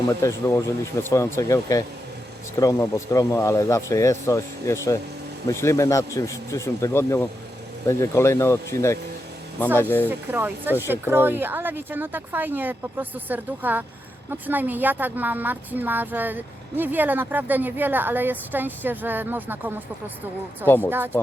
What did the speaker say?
My też dołożyliśmy swoją cegiełkę, skromną, bo skromną, ale zawsze jest coś. Jeszcze myślimy nad czymś w przyszłym tygodniu. Będzie kolejny odcinek. Mam nadzieję, Coś się kroi, coś się kroi, ale wiecie, no tak fajnie, po prostu serducha, no przynajmniej ja tak mam, Marcin ma, że niewiele, naprawdę niewiele, ale jest szczęście, że można komuś po prostu coś Pomóc, dać.